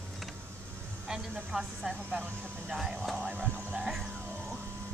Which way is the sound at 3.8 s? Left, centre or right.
Centre.